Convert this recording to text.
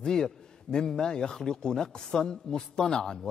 مما يخلق نقصا مصطنعا.